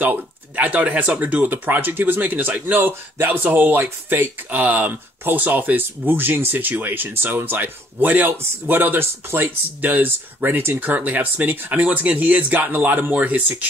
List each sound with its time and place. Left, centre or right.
0.0 s speech: right